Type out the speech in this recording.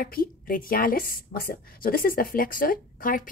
Radialis muscle. So this is the flexor carpi.